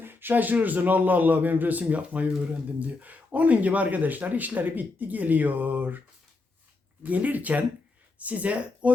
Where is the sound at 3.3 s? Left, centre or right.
Right.